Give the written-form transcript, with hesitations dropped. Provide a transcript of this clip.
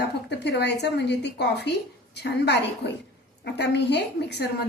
फक्त फिरवायचं, म्हणजे ती कॉफी छान बारीक होईल. आता मी हे मिक्सरमध्ये.